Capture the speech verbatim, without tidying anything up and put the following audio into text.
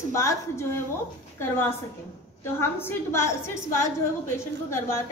Bath जो है वो करवा सकें। तो हम सिट बा सिट्स बाथ जो है वो पेशेंट को करवाते हैं।